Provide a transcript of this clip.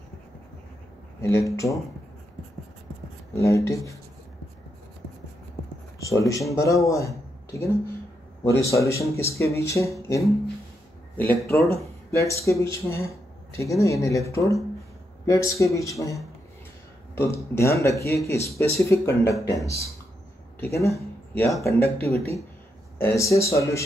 Electrolytic solution भरा हुआ है, ठीक है ना। और ये सॉल्यूशन किसके बीच है? इन इलेक्ट्रोड प्लेट्स के बीच में है, ठीक है ना, इन इलेक्ट्रोड प्लेट्स के बीच में है। तो ध्यान रखिए कि स्पेसिफिक कंडक्टेंस, ठीक है ना, या कंडक्टिविटी ऐसे सॉल्यूशन।